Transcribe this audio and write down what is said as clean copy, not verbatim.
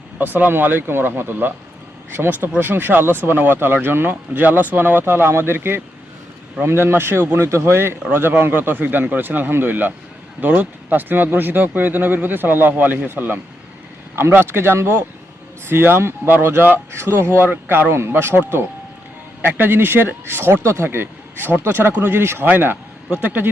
আসসালামু আলাইকুম রহমতুল্লাহ। সমস্ত প্রশংসা আল্লাহ সুবহানাহু ওয়া তাআলার জন্য, যে আল্লাহ সুবহানাহু ওয়া তাআলা আমাদেরকে রমজান মাসে উপনীত হয়ে রোজা পালন করার তৌফিক দান করেছেন, আলহামদুলিল্লাহ। দরুদ তাসলিমাত বর্ষিত হোক প্রেরিত নবীর প্রতি সাল্লাল্লাহু আলাইহি ওয়াসাল্লাম। আমরা আজকে জানব সিয়াম বা রোজা শুরু হওয়ার কারণ বা শর্ত। একটা জিনিসের শর্ত থাকে, শর্ত ছাড়া কোনো জিনিস হয় না। প্রত্যেকটা।